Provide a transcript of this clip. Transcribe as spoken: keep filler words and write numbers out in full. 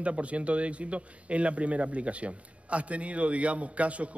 Por ciento de éxito en la primera aplicación. ¿Has tenido, digamos, casos